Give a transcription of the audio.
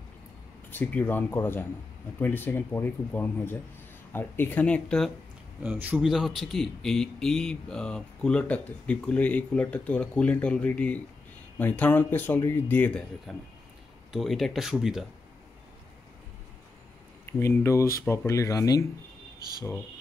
CPU run করা যায় না, 20 সেকেন্ড পরেই খুব গরম হয়ে যায়। আর এখানে একটা সুবিধা হচ্ছে কি, এই কুলারটাতে, ডিপ কুলার এই কুলারটাতে ওরা কুলেন্ট অলরেডি, মানে thermal paste already দিয়ে দেয় এখানে, তো এটা একটা সুবিধা। Windows properly running, so.